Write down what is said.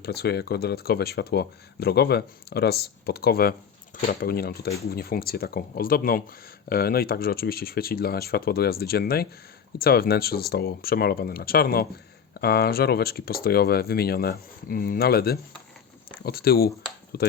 Pracuje jako dodatkowe światło drogowe oraz podkowę, która pełni nam tutaj głównie funkcję taką ozdobną. No i także oczywiście świeci dla światła do jazdy dziennej. I całe wnętrze zostało przemalowane na czarno, a żaróweczki postojowe wymienione na LEDy. Od tyłu tutaj